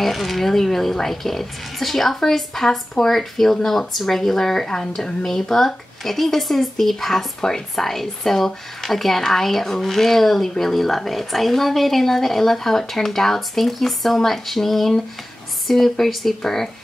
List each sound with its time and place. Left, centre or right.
0.0 s a woman's voice: centre